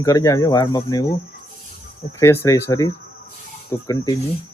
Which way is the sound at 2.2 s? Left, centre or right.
Centre.